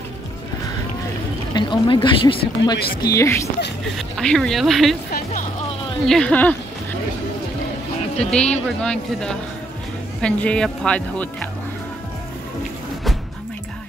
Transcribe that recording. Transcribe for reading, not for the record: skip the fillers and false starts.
And oh my gosh, there's so much skiers. I realized. Yeah. Today we're going to the Pangaea Pod Hotel. Oh my gosh.